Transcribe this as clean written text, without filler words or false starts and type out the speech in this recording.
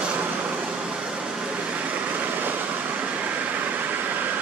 (no speech)